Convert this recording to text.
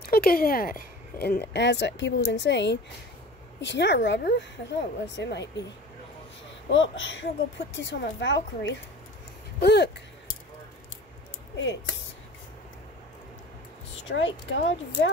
Look at that. And as people have been saying, it's not rubber. I thought it was. It might be. Well, I'll go put this on my Valkyrie. Look! It's Strike God Valkyrie.